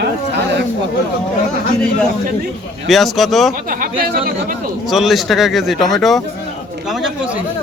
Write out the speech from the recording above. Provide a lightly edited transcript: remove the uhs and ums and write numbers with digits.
পেঁয়াজ কত? 40 টাকা কেজি। টমেটো?